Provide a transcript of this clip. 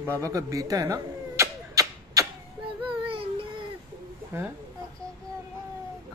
बाबा का बेटा है ना? हैं?